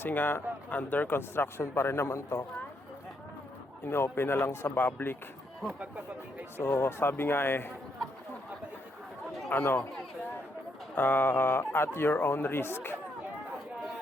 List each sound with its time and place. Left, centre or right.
0.0 s a man's voice: left
3.8 s speech: left
6.6 s speech: left
9.5 s speech: left
10.9 s speech: left